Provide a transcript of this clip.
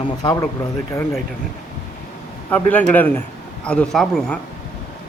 நம்ம சாப்பிடக்கூடாது கிழங்கு ஐட்டம்னு. அப்படிலாம் கிடையாதுங்க, அது சாப்பிட்லாம்.